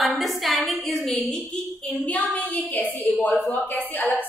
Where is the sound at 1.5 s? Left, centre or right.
Centre.